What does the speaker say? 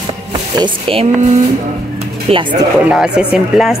Es en plástico, la base es en plástico.